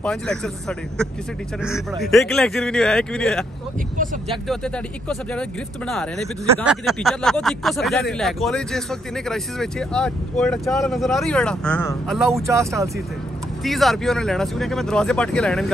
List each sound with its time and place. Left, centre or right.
0.0 s speech: centre
4.5 s speech: centre